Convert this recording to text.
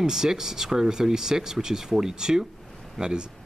6, square root of 36, which is 42. That is